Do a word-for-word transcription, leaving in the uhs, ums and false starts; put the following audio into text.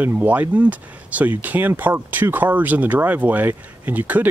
Been widened, so you can park two cars in the driveway, and you could